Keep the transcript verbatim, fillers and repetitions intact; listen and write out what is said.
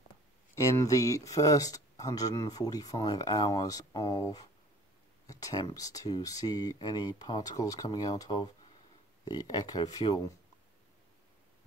In the first hundred forty-five hours of attempts to see any particles coming out of the EcoFuel.